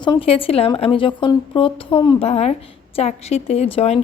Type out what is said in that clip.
প্রথম খেয়েছিলাম আমি যখন প্রথমবার চাকরিতে জয়েন।